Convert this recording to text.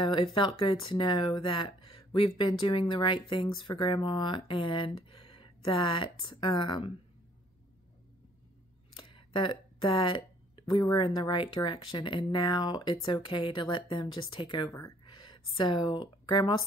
It felt good to know that we've been doing the right things for Grandma and that we were in the right direction, and now it's okay to let them just take over. So Grandma